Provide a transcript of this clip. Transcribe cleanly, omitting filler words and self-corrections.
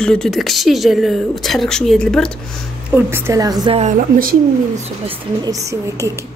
داكشي جا وتحرك شوية د البرد ولبست لها غزاله، ماشي من مينيسو، بس من LC Waikiki.